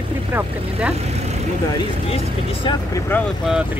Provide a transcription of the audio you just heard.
Приправками, да? Ну да, рис 250, приправы по 300.